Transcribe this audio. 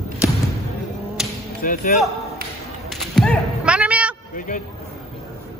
That's it. Come on, Ramil. Good, good.